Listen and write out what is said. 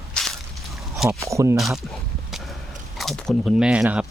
ขอบคุณนะครับ ขอบคุณคุณแม่นะครับ